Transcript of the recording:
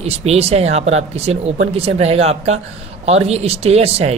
Space है, यहाँ पर आप kitchen, open kitchen रहेगा आपका। और ये स्टेयर्स है।